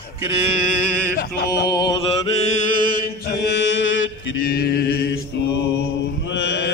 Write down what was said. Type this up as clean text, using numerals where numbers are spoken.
Christus vincit, Christus.